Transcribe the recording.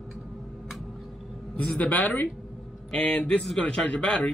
This is the battery, and this is going to charge your battery.